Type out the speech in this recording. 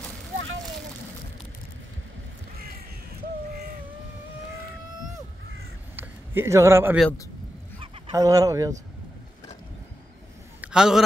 اجى غراب أبيض، هذا غراب أبيض، هذا غراب.